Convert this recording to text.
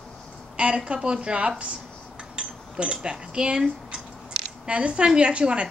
Add a couple of drops. Put it back in. Now this time you actually want to